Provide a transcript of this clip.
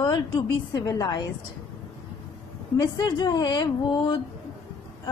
World to be civilized. मिस्र जो है वो।